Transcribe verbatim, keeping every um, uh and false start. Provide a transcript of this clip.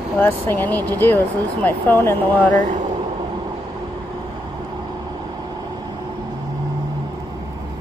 The last thing I need to do is lose my phone in the water.